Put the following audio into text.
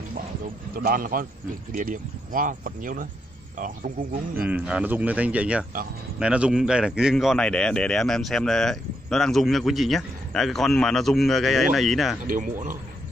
Bảo tôi đan là có cái địa điểm hoa Phật nhiều nữa. Đó, rung rung rung. Ừ, nó rung lên anh chị nhá. Đó. Này nó rung đây là riêng con này để em xem đây, nó đang rung nha quý anh chị nhé. Đấy, cái con mà nó rung cái ấy là ý là điệu múa nó.